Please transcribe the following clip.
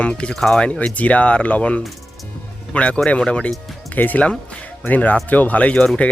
কিছু খাওয়া হয়নি, ওই জিরা আর লবণ গুঁড়া করে মোটামুটি খেয়েছিলাম। ওই দিন রাত্রেও ভালোই জ্বর উঠে।